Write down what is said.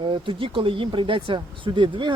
Тоді, коли їм прийдеться сюди двигати.